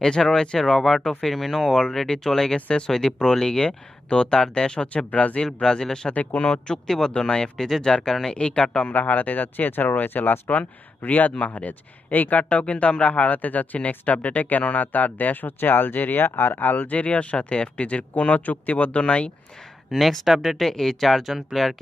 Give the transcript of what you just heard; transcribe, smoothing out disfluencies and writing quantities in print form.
এছাড়া রয়েছে Roberto Firmino, already চলে গেছে সৌদি প্রো লিগে, তো তার দেশ হচ্ছে ব্রাজিল, ব্রাজিলের সাথে কোনো চুক্তিবদ্ধ নাই এফটিজি, যার কারণে এই কার্ডটা আমরা হারাতে যাচ্ছি। এছাড়াও রয়েছে লাস্ট ওয়ান রিয়াদ মাহরেজ, এই কার্ডটাও কিন্তু আমরা হারাতে যাচ্ছি নেক্সট আপডেটে, কেননা তার দেশ হচ্ছে আলজেরিয়া, আর আলজেরিয়ার সাথে এফটিজির কোনো চুক্তিবদ্ধ নাই। নেক্সট আপডেটে এই চারজন প্লেয়ারকে।